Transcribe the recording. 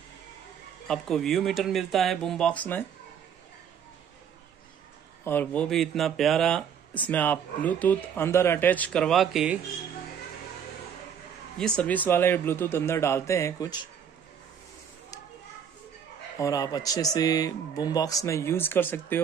आपको view metre मिलता है बूम बॉक्स में, और वो भी इतना प्यारा। इसमें आप ब्लूटूथ अंदर अटैच करवा के, ये सर्विस वाले ब्लूटूथ अंदर डालते हैं कुछ, और आप अच्छे से बूम बॉक्स में यूज़ कर सकते हो।